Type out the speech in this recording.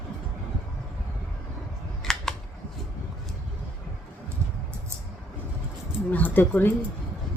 আমি হাতে করে।